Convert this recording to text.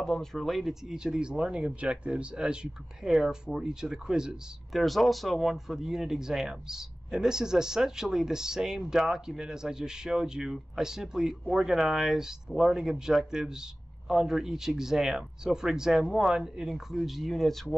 Problems related to each of these learning objectives as you prepare for each of the quizzes. There's also one for the unit exams. And this is essentially the same document as I just showed you. I simply organized learning objectives under each exam. So for exam 1, it includes units